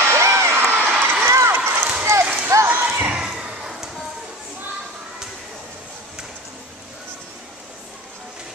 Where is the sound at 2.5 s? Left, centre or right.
Right.